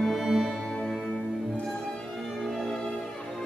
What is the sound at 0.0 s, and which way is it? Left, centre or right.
Music, centre.